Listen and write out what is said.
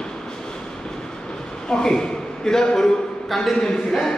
Okay, ഇത് ഒരു കണ്ടിൻജൻസിയുടെ.